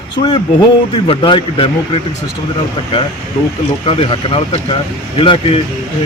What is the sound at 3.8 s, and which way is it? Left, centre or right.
A man's voice, left.